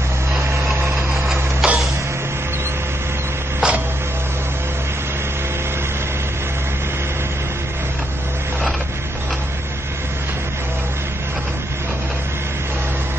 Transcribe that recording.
(no speech)